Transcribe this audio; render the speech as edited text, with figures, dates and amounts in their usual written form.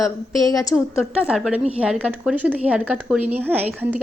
পেয়ে গেছে উত্তরটা। তারপরে আমি হেয়ার কাট করে, শুধু হেয়ার কাট করিনি, হ্যাঁ, এখান থেকে।